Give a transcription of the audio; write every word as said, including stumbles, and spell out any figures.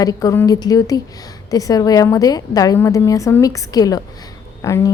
बारीक करून घेतली होती, ते सर्व यामध्ये डाळीमध्ये मी असं मिक्स केलं आणि.